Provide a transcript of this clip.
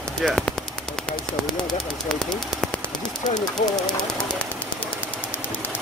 Yeah. Okay, so we know that one's leaking. I just turn the coil around.